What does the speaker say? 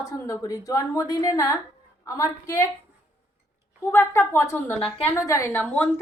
পছন্দ করি। জন্মদিনে না আমার কেক খুব একটা পছন্দ না, কেন জানি না, মন।